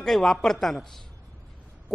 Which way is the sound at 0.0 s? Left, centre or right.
Centre.